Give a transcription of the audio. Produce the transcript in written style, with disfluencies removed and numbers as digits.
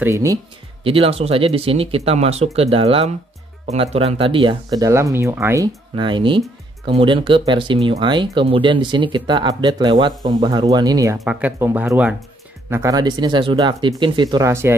Ini. Jadi langsung saja di sini kita masuk ke dalam pengaturan tadi ya, ke dalam MIUI. Nah, ini kemudian ke versi MIUI, kemudian di sini kita update lewat pembaharuan ini ya, paket pembaharuan. Nah, karena di sini saya sudah aktifkan fitur rahasia.